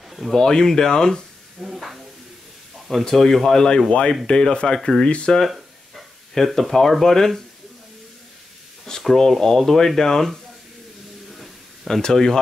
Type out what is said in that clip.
Volume down until you highlight wipe data factory reset. Hit the power button. Scroll all the way down until you